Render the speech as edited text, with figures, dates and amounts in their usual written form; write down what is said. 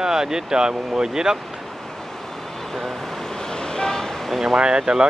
Dưới trời, mùng 10 dưới đất. Ngày mai ở chợ lớn.